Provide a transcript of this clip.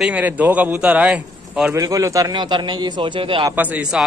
मेरे दो कबूतर आए और बिल्कुल उतरने उतरने की सोच रहे थे आपस।